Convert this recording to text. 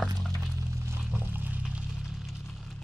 (no speech)